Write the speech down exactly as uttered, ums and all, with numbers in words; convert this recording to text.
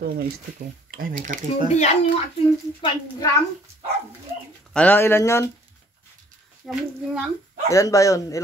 Ito, may stick oh. Ay, may kape pa. Hindi yan yung aking five gram. Ano, ilan yon? Yung yan. Ilan ba yon? Ilan?